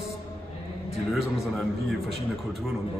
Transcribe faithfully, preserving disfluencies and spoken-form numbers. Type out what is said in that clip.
Die Lösung, sondern wie verschiedene Kulturen und